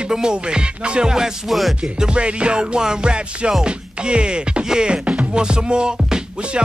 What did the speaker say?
Keep it moving. Tim Westwood, the Radio 1 Rap Show. Yeah. You want some more? What y'all?